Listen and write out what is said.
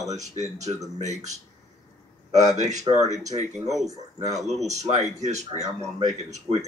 Into the mix, they started taking over. Now, a little slight history. I'm going to make it as quick